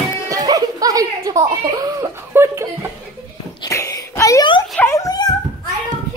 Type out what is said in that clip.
Bye bye doll. Oh my God. Are you okay, Liam? I don't